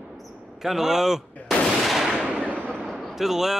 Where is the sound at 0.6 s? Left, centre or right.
Centre.